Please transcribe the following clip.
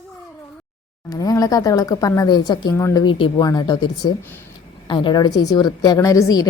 അങ്ങനെ ഞങ്ങൾ കഥകളൊക്കെ പറഞ്ഞതേ ചക്കയും കൊണ്ട് വീട്ടിൽ പോവാണ് കേട്ടോ തിരിച്ച്. അതിന്റെ ഇടയിൽ ചേച്ചി വൃത്തിയാക്കണ ഒരു സീൻ.